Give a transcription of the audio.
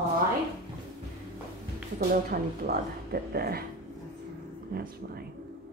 There's a little tiny blood bit there. That's fine.